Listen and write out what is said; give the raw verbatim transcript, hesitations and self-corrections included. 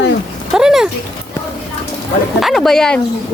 Tara na. Ano ba yan?